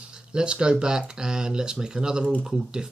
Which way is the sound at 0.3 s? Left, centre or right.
Centre.